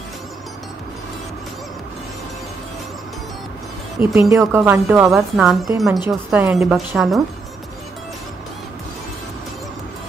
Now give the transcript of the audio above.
ఈ పిండి ఒక 1-2 అవర్స్ నానితే మంచిగా వస్తాయండి భక్ష్యాలు.